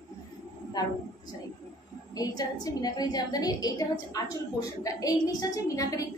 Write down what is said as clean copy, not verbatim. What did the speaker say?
দারুণ শাড়িগুলো। এইটা হচ্ছে মিনাকারি জামদানি, এইটা হচ্ছে আঁচল পোর্শনটা। এই জিনিসটা হচ্ছে মিনাকারি।